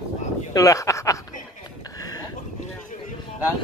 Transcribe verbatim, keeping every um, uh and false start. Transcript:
Lah.